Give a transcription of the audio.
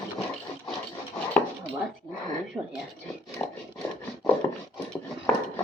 বাবা, কি ভালোই সরে যাচ্ছে।